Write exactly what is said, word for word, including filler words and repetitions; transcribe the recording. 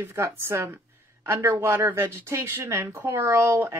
We've got some underwater vegetation and coral.